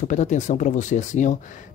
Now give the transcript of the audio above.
Presta atenção para você assim, ó.